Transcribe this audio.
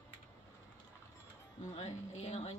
Ayun ang.